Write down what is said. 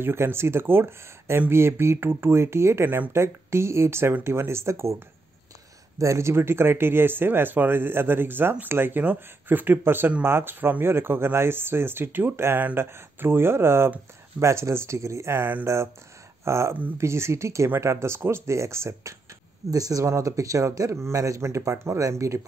You can see the code MBA B2288 and MTech T871 is the code. The eligibility criteria is same as for other exams, like 50% marks from your recognized Institute and through your bachelor's degree, and PGCET, KMAT are the scores they accept. This is one of the picture of their management department or MBA department.